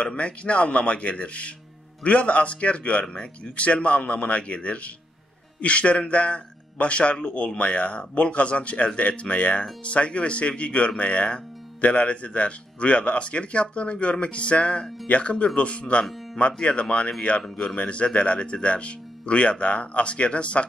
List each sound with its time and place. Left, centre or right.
0.0 s a man's voice: left